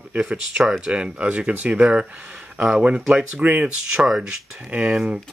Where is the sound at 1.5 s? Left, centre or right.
Right.